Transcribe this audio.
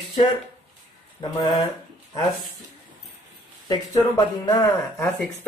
Texture நம்ம as டெக்ஸ்சரும் பார்த்தீங்கன்னா as.